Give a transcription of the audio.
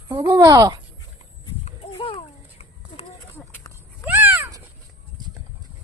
ও বাবা।